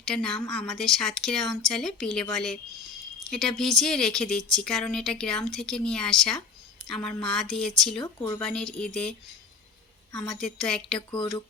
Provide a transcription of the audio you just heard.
একটা নাম আমাদের সাতক্ষীরা অঞ্চলে পিলে বলে। এটা ভিজিয়ে রেখে দিচ্ছি, কারণ এটা গ্রাম থেকে নিয়ে আসা, আমার মা দিয়েছিল কোরবানির ঈদে। আমাদের তো একটা গরু।